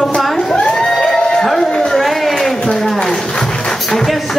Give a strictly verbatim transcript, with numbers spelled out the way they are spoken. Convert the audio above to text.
Five? Hooray for that. I guess.